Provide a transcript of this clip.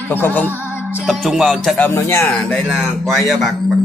Không không không tập trung vào chất âm đâu nha. Đây là quay cho bác.